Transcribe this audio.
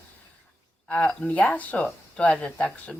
А м'ясо теж так собі.